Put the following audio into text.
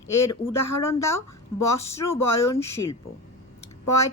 এর উদাহরণ দাও। বস্ত্র বয়ন শিল্প।